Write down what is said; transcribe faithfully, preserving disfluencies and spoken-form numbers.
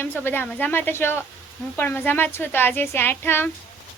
કેમ છો બધા? મજામાં તો છો? હું પણ મજામાં જ છું. તો આજે છે આઠમ.